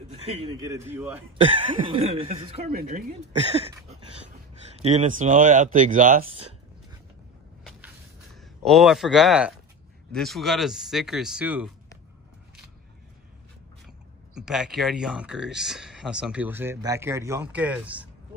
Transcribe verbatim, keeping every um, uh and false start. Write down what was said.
You're gonna get a D U I. Has this car been drinking? You're gonna smell it out the exhaust? Oh, I forgot. This one got a sticker too. Backyard Yonkers. How some people say it. Backyard Yonkers.